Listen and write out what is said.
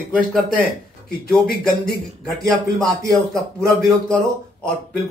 Request करते हैं कि जो भी गंदी घटिया फिल्म आती है उसका पूरा विरोध करो और बिल्कुल।